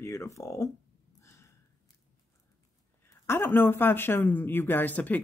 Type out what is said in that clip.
Beautiful. I don't know if I've shown you guys the